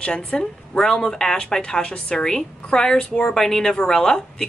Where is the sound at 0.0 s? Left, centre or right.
Left.